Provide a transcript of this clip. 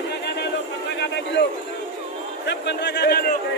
15 का किलो, सब 15 का लो।